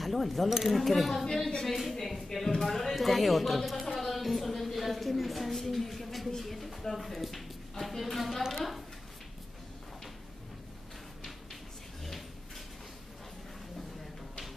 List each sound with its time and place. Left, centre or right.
0.0 s speech: centre
1.2 s a woman's voice: centre
1.7 s speech: centre
8.4 s speech: centre